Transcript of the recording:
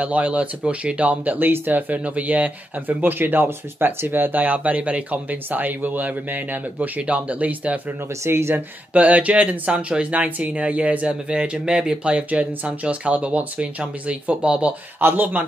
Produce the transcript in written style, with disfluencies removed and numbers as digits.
Loyal to Borussia Dortmund at least for another year. And from Borussia Dortmund's perspective, they are very, very convinced that he will remain at Borussia Dortmund at least for another season. But Jadon Sancho is 19 years of age, and maybe a player of Jadon Sancho's calibre wants to be in Champions League football. But I'd love